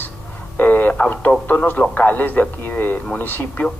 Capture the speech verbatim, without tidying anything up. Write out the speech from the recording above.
Eh, autóctonos locales de aquí del municipio.